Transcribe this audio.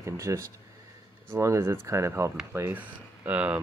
You can just, as long as it's kind of held in place,